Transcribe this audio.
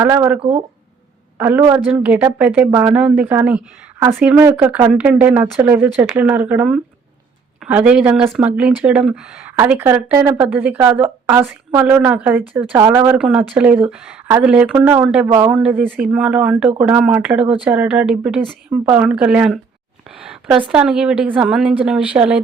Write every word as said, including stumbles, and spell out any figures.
చాలా వరకు అల్లు అర్జున్ గెటప్ అయితే బాగానే ఉంది, కానీ ఆ సినిమా యొక్క కంటెంటే నచ్చలేదు. చెట్లు నరకడం, అదేవిధంగా స్మగ్లింగ్ చేయడం అది కరెక్ట్ అయిన పద్ధతి కాదు. ఆ సినిమాలో నాకు అది చాలా వరకు నచ్చలేదు. అది లేకుండా ఉంటే బాగుండేది సినిమాలో అంటూ కూడా మాట్లాడుకొచ్చారట డిప్యూటీ సీఎం పవన్ కళ్యాణ్. ప్రస్తుతానికి వీటికి సంబంధించిన విషయాలు.